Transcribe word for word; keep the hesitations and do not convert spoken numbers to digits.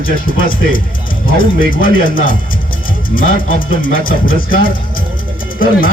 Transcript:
यांच्या शुभ हस्ते भाऊ मेघवाल यांना man of the मॅचचा पुरस्कार. तर.